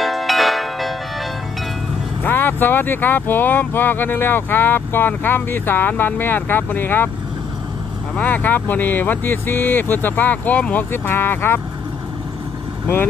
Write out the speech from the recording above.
ครับ สวัสดีครับผม พ้อกันอีกแล้วครับ ก่อนค่ำอีสานบ้านแมดครับ มื้อนี้ครับ มาครับ มื้อนี้วันที่ 4 พฤษภาคม 65 ครับ มื้อ